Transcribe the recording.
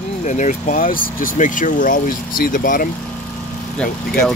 And there's pause. Just make sure we're always see the bottom. Yeah, you got the